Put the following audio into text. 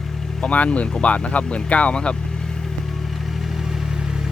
ประมาณ10,000กว่าบาทนะครับ19,000มั้งครับ